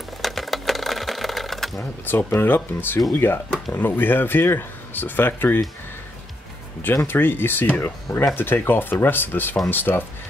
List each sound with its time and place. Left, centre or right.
0.2 s sewing machine: centre
2.0 s speech: left
7.1 s speech: left